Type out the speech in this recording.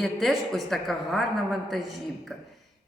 Є теж ось така гарна вантажівка.